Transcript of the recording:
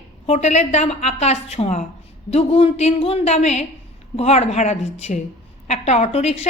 হোটেলের দাম আকাশ ছোঁয়া, দুগুণ তিনগুণ দামে ঘর ভাড়া দিচ্ছে। একটা অটোরিকশা।